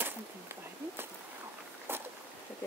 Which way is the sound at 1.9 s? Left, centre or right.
Right.